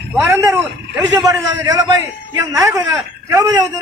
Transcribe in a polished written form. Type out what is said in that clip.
వారందరూ Telugu Desam party develop అయ్యి ఈ నాయకులుగా.